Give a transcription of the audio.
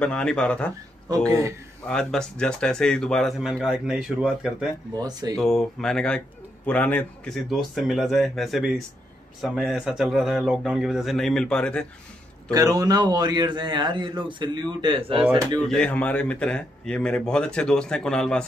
बना नहीं पा रहा था, तो आज बस जस्ट ऐसे ही दोबारा से मैंने कहा एक नई शुरुआत करते हैं। बहुत सही। तो मैंने कहा एक पुराने किसी दोस्त से मिला जाए, वैसे भी समय ऐसा चल रहा था लॉकडाउन की वजह से नहीं मिल पा रहे थे। तो कोरोना वॉरियर्स हैं यार ये लोग, सल्यूट है सर, सल्यूट। ये हमारे मित्र हैं, ये मेरे बहुत अच्छे दोस्त हैं कुणाल वासन।